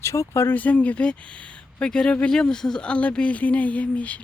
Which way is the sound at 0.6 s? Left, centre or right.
Left.